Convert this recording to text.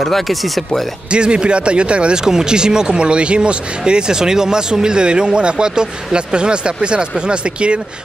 Verdad que sí se puede. Así es, mi pirata, yo te agradezco muchísimo, como lo dijimos, eres el sonido más humilde de León, Guanajuato. Las personas te aprecian, las personas te quieren.